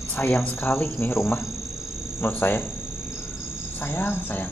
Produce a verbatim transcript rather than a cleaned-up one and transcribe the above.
Sayang sekali ini rumah menurut saya. Sayang, sayang.